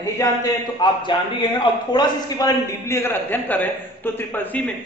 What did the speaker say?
नहीं जानते हैं तो आप जान भी गए हैं, और थोड़ा सा इसके बारे में डीपली अगर अध्ययन कर रहे हैं तो CCC में।